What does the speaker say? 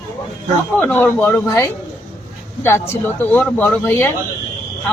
তখন ওর বড় ভাই যাচ্ছিল, তো ওর বড় ভাইয়ের।